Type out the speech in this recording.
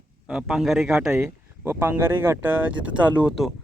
पांगारे घाट आहे व पांगारे घाट जिथं चालू होतो.